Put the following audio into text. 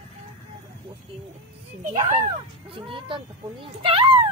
Singgitan, singgitan pa ko niya.